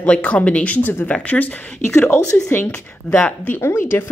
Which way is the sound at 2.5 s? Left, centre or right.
Left.